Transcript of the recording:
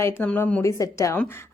ആയിട്ട് നമ്മുടെ മുടി സെറ്റാവും.